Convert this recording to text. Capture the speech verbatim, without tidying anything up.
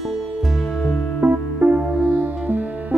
(no speech)